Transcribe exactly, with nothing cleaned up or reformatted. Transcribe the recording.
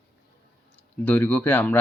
দৈর্ঘ্যকে আমরা।